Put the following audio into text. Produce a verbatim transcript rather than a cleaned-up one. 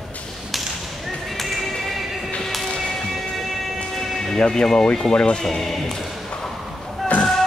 雅山追い込まれましたね。